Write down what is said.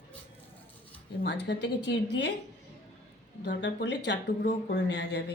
এই মাঝখান থেকে চির দিয়ে দরকার পড়লে চার টুকরো করে নেওয়া যাবে।